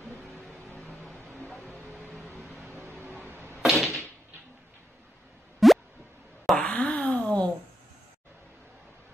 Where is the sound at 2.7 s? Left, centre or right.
Right.